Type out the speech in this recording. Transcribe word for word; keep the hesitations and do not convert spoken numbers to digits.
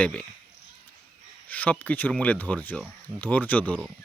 দেবে। সব কিছুর মূলে ধৈর্য, ধৈর্য ধরুন।